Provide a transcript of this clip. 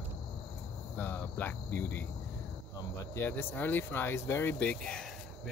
Black Beauty. But yeah, this early fry is very big.